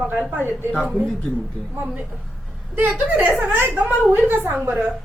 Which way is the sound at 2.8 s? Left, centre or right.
Right.